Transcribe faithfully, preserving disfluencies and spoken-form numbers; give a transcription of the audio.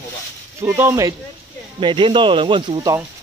竹东每每天都有人问竹东。